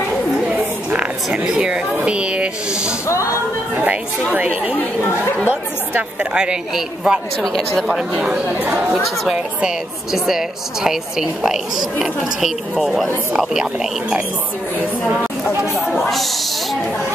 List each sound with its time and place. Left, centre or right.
0.5 s a sound: centre
2.0 s speech: centre
6.3 s a woman's voice: centre
7.5 s a woman's voice: centre
8.5 s speech: right
9.2 s a woman's voice: centre
15.9 s a woman's voice: centre